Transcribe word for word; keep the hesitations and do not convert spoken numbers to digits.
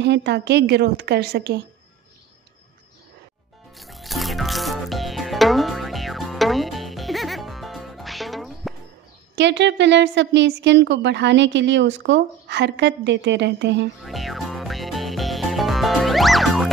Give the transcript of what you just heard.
हैं ताकि ग्रोथ कर सकें। कैटरपिलर्स अपनी स्किन को बढ़ाने के लिए उसको हरकत देते रहते हैं।